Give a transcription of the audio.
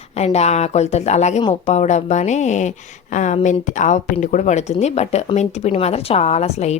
And ఆ కొలతలు అలాగే ముప్పావు డబ్బానే మెంతి ఆవు పిండి కూడా పడుతుంది. బట్ మెంతి పిండి మాత్రం చాలా స్లైట్.